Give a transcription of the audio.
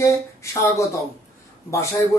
স্বাগতম। বাসায়।